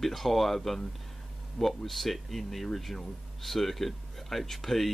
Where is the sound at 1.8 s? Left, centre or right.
Centre.